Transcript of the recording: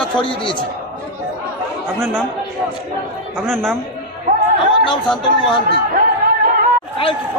ছড়িয়ে দিয়েছি। আপনার নাম? আপনার নাম? আমার নাম শান্তনু মহান্তি।